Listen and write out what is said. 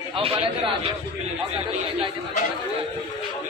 आओ, इधर आ जाओ, आओ बैठो।